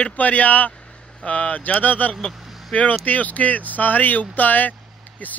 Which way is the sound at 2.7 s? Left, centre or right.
Left.